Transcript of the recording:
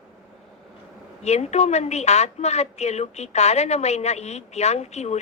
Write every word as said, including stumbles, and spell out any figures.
ఎంతోమంది ఆత్మహత్యలు కి కారణమైన ఈ గ్యాంగ్ కి.